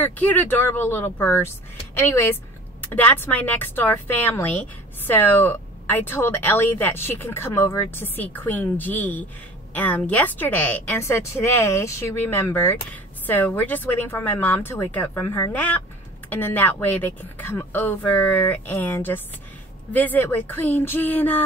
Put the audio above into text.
Cute, adorable little purse. Anyways, that's my next door family. So I told Ellie that she can come over to see Qween G yesterday. And so today she remembered. So we're just waiting for my mom to wake up from her nap. And then that way they can come over and just visit with Qween G and I.